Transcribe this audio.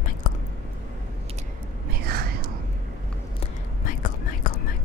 Michael, Michael, Michael, Michael, Michael.